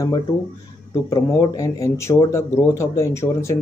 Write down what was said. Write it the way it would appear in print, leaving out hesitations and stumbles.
Number 2, to promote and ensure the growth of the insurance.